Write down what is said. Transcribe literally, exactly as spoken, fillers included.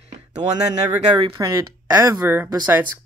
The one that never got reprinted ever besides